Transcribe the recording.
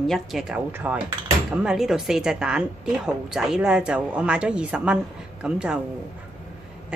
一嘅韭菜。咁啊呢度四隻蛋，啲蠔仔呢就我買咗20蚊，咁就。